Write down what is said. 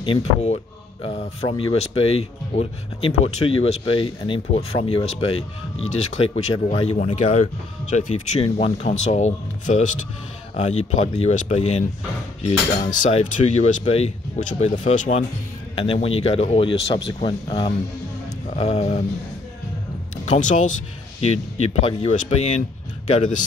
Import from USB, or import to USB and import from USB. You just click whichever way you want to go. So if you've tuned one console first, you plug the USB in, you save to USB, which will be the first one, and then when you go to all your subsequent consoles, you plug the USB in, go to the